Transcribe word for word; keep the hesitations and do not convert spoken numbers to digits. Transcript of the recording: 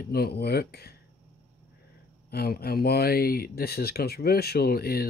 Not work. Um, and why this is controversial is